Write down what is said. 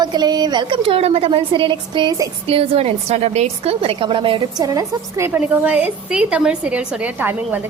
மக்களே, welcome to நம்ம Tamil serial express. Exclusive and instant அப்டேட்ஸ்க்கு மறக்காம நம்ம யூடியூப் சேனலை சப்ஸ்கிரைப் பண்ணிக்கோங்க. ஜீ தமிழ் சீரியல்ஸோடைய டைமிங் வந்து